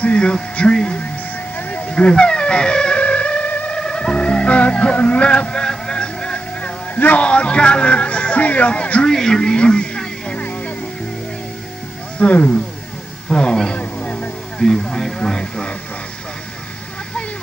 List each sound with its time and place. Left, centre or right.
0.0 s speech: centre
1.7 s wail: left
3.0 s music: left
3.7 s music: centre
7.2 s speech: left
9.0 s speech: centre
12.2 s speech: left
13.3 s a sound: centre
14.6 s speech: centre